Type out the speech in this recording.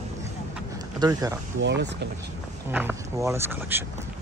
അതുവഴി കയറാം. Wallace collection. Wallace collection.